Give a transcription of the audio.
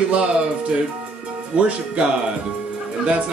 Love to worship God, and that's not.